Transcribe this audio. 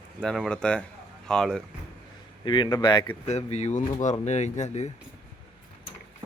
ഇതാണ് ഇവിടുത്തെ ഹാള്. ഈ വീടിന്റെ ബാക്കത്തെ വ്യൂ എന്ന് പറഞ്ഞു കഴിഞ്ഞാൽ.